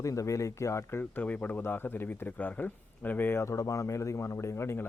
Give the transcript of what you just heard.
இந்த வேலைக்கு ஆட்கள் தேவைப்படுவதாக தெரிவித்திருக்கிறார்கள். எனவே அது தொடர்பான மேலதிகமான விடயங்களை நீங்கள்